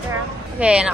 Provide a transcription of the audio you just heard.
Okay, and